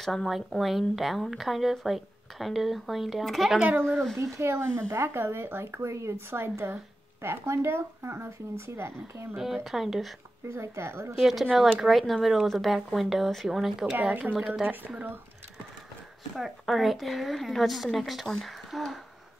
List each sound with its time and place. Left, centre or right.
0.0 s a child's voice: centre
4.2 s speech: right
9.4 s speech: centre
10.5 s speech: right
11.1 s speech: centre
14.5 s a woman's voice: right
16.3 s speech: centre